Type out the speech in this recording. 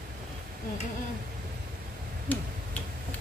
Ừ.